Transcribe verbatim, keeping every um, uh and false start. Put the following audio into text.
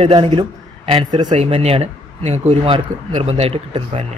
എഴുതാണെങ്കിലും answer same തന്നെയാണ്. നിങ്ങൾക്ക് ഒരു മാർക്ക് നിർബന്ധമായിട്ട് കിട്ടുന്നത് തന്നെയാണ്.